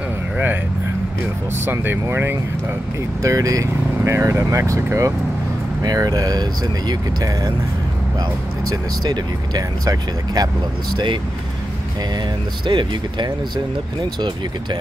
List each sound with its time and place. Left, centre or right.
1.7 s speech: right
3.2 s speech: right
5.8 s speech: right
8.6 s speech: right
12.6 s speech: right